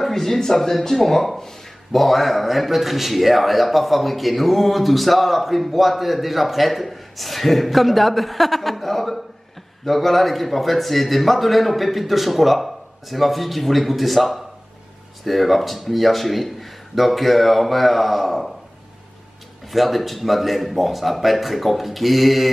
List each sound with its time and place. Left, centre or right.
0.0 s speech: centre
19.7 s speech: centre